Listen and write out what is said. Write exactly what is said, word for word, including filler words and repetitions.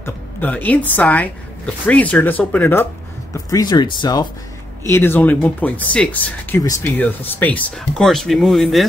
The, the inside, the freezer, let's open it up. The freezer itself, it is only one point six cubic feet of space. Of course, removing this.